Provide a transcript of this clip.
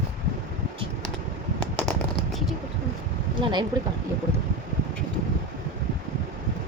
না না, এরকম করে ইয়ে করে দেবো।